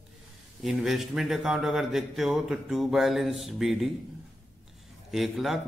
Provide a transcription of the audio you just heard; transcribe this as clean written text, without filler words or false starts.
Investment account अगर देखते हो तो to balance BD 1 lakh.